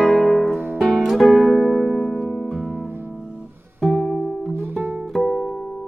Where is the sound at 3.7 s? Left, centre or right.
Centre.